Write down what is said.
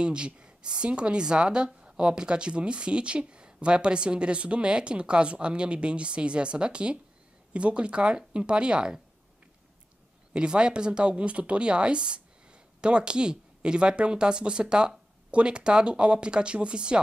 Band sincronizada ao aplicativo Mi Fit. Vai aparecer o endereço do Mac, no caso a minha Mi Band 6 é essa daqui, e vou clicar em parear. Ele vai apresentar alguns tutoriais. Então aqui ele vai perguntar se você está conectado ao aplicativo oficial.